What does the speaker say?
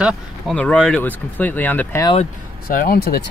On the road it was completely underpowered, so onto the